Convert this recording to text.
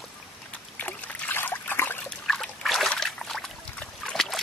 (no speech)